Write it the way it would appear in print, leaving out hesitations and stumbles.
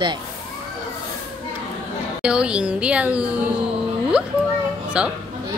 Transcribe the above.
对，有饮料，走。